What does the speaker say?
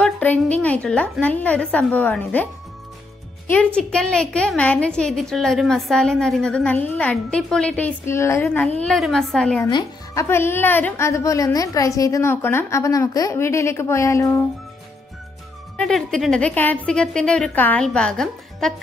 ഇപ്പോൾ ട്രെൻഡിങ് ആയിട്ടുള്ള നല്ലൊരു സംഭവമാണിത്. ഈ ഒരു ചിക്കനിലേക്ക് മാരിനേറ്റ് ചെയ്തിട്ടുള്ള ഒരു മസാല എന്ന് പറയുന്നത് നല്ല അടിപൊളി ടേസ്റ്റിലുള്ള ഒരു നല്ലൊരു മസാലയാണ്. അപ്പോൾ എല്ലാവരും അതുപോലെ ഒന്ന് ട്രൈ ചെയ്ത് നോക്കണം. അപ്പോൾ നമുക്ക് വീഡിയോയിലേക്ക് പോയാലോ. എന്നിട്ട് എടുത്തിട്ടുള്ളത് കാപ്സിക്കത്തിന്റെ ഒരു കാൽ ഭാഗം,